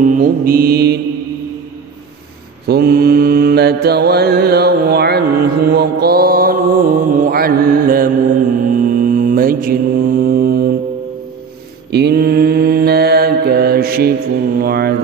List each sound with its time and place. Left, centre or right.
0.1 s mantra: right
2.7 s mantra: right
11.9 s mantra: right